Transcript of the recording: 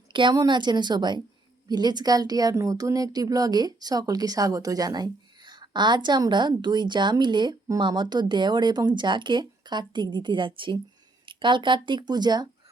কেমন আছেন সবাই? ভিলেজ গার্লটিয়ার নতুন একটি ব্লগে সকলকে স্বাগত জানাই। আজ আমরা দুই যা মিলে মামাতো দেওর এবং যাকে কার্তিক দিতে যাচ্ছি। কাল কার্তিক পূজা।